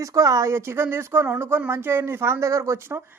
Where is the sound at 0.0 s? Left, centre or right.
Right.